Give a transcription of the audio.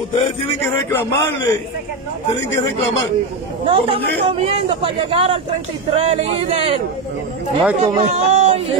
Ustedes tienen que reclamarle, tienen que reclamar. No estamos comiendo para llegar al 33, líder. No hay comer.